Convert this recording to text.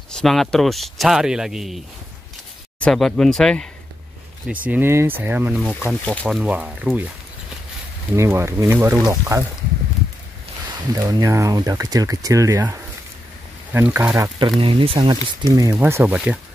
Semangat terus, cari lagi. Sahabat bonsai, di sini saya menemukan pohon waru ya. Ini waru lokal. Daunnya udah kecil-kecil dia. Dan karakternya ini sangat istimewa sobat ya.